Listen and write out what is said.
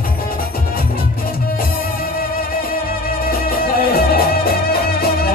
(no speech)